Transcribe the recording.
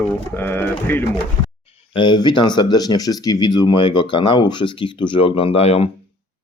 Filmu. Witam serdecznie wszystkich widzów mojego kanału, wszystkich, którzy oglądają.